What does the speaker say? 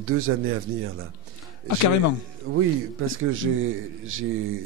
2 années à venir, là. Ah, carrément. Oui, parce que j'ai